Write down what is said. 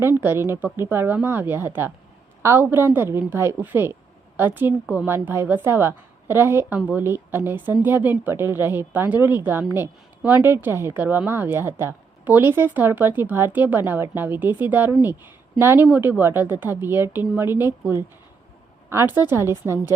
કરીને પકડી પાડવામાં આવ્યા હતા. આ ઉપરાંત અરવિંદભાઈ ઉર્ફે અચિન ગોમાનભાઈ વસાવા રહે અંબોલી અને સંધ્યાબેન પટેલ રહે પાંજરોલી ગામને વોન્ટેડ જાહેર કરવામાં આવ્યા હતા. પોલીસે સ્થળ પરથી ભારતીય બનાવટના વિદેશી દારૂની નાની મોટી બોટલ તથા બિયર ટીન મળીને કુલ 840 નંગ.